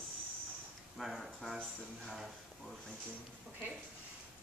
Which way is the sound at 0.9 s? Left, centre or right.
Centre.